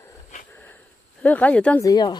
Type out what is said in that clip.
Cái gì tên gì à?